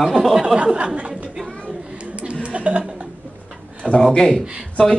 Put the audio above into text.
So, okay. So,